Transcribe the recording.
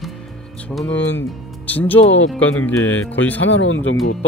저는 진접 가는 게 거의 4만원 정도.